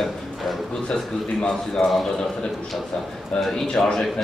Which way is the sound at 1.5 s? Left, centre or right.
Centre.